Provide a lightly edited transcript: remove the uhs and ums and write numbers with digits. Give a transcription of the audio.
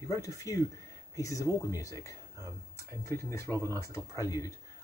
He wrote a few pieces of organ music, including this rather nice little prelude.